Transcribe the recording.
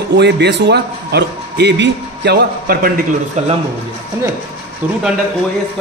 OA base हुआ और AB क्या हुआ, परपेंडिकुलर, उसका लंब हो गया, समझे। तो root under OA।